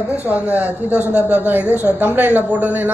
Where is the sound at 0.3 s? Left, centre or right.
Right.